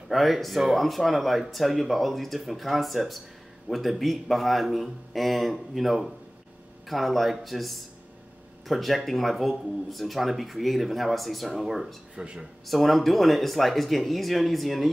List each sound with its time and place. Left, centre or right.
0.1 s speech: centre
12.2 s speech: centre
12.6 s speech: centre